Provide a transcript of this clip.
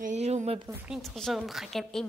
Zo met mijn vriend of zo, dan ga ik hem één.